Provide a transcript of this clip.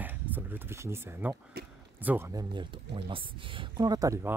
そのルートヴィヒ2世の像がね、見えると思います。この辺りは